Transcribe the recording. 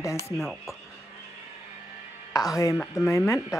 Condensed milk at home at the moment.